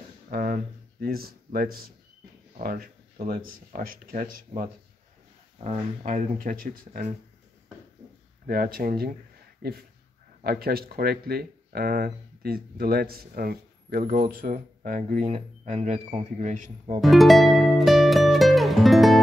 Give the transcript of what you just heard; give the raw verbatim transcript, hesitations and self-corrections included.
Um, these L E Ds are the L E Ds I should catch, but um, I didn't catch it and they are changing. If I catched correctly, uh, the, the L E Ds um, will go to uh, green and red configuration. Go back to green and red configuration.